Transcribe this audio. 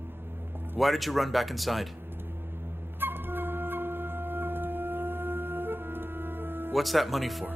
Why did you run back inside? What's that money for?